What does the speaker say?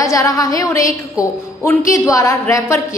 जा रहा है और एक को उनके द्वारा रेफर किया।